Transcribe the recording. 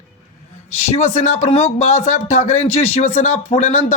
शिवसेना प्रमुख बाळासाहेब ठाकरेंची शिवसेना फोडल्यानंतर.